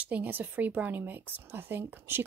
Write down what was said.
Thing as a free brownie mix, I think. She